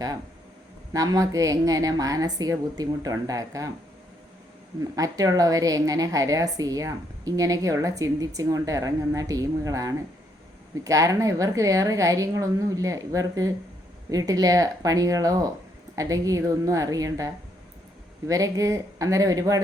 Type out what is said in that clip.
നമുക്ക് എങ്ങനെ മാനസിക ബുദ്ധിമുട്ടുണ്ടാക്കാം, മറ്റുള്ളവരെ എങ്ങനെ ഹരാസ് ചെയ്യാം, ഇങ്ങനെയൊക്കെയുള്ള ചിന്തിച്ചും കൊണ്ട് ഇറങ്ങുന്ന ടീമുകളാണ്. കാരണം ഇവർക്ക് വേറെ കാര്യങ്ങളൊന്നുമില്ല. ഇവർക്ക് വീട്ടിലെ പണികളോ അല്ലെങ്കിൽ ഇതൊന്നും അറിയണ്ട. ഇവരൊക്കെ അന്നേരം ഒരുപാട്.